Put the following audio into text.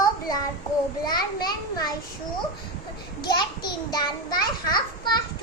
Cobbler, cobbler, mend my shoe, get it done by 2:30.